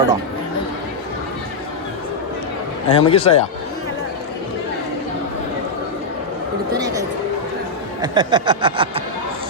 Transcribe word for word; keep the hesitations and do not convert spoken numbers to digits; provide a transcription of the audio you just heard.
കേട്ടോ. നമുക്ക് ഇഷ്ടമായാ? എടുത്തനെ കഴിച്ചു.